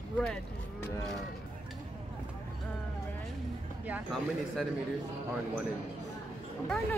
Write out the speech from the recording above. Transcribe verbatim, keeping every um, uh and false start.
Red. Yeah. Uh, red. Yeah. How many centimeters are in one inch? There are no